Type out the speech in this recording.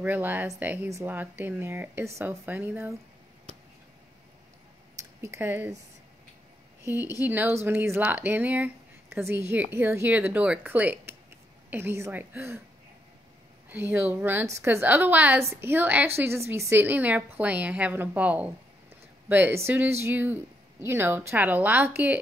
Realize that he's locked in there. It's so funny though, because he knows when he's locked in there, because he'll hear the door click, and he's like, and he'll run, because otherwise he'll actually just be sitting in there playing, having a ball. But as soon as you know, try to lock it,